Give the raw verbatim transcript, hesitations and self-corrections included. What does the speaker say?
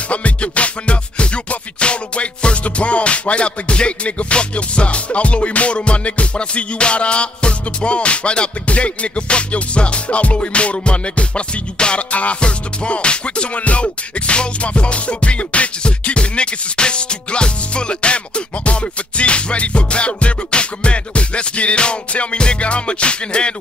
I make it rough enough, you puffy crawl away. First the bomb, right out the gate, nigga, fuck your side. Outlaw immortal, my nigga, when I see you eye to eye. First the bomb, right out the gate, nigga, fuck your side. Outlaw immortal, my nigga, when I see you eye to eye. First the bomb, quick to unload, expose my foes for being bitches, keeping niggas suspicious. Two Glocks is full of ammo. My army fatigues, ready for battle, lyrical commando. Let's get it on. Tell me, nigga, how much you can handle.